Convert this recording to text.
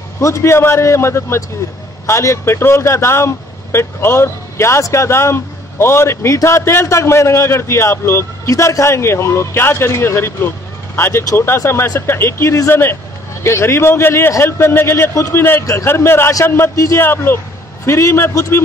कुछ भी हमारे लिए मदद मत कीजिए। खाली एक पेट्रोल का दाम और गैस का दाम और मीठा तेल तक महंगा कर दिया आप लोग। किधर खाएंगे हम लोग, क्या करेंगे गरीब लोग? आज एक छोटा सा मैसेज का एक ही रीजन है कि गरीबों के लिए हेल्प करने के लिए कुछ भी नहीं। घर में राशन मत दीजिए आप लोग, फ्री में कुछ भी।